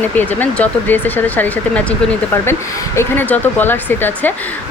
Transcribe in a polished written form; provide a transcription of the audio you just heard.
পেয়ে যাবেন। যত ড্রেসের সাথে শাড়ির সাথে ম্যাচিং করে নিতে পারবেন। এখানে যত গলার সেট আছে।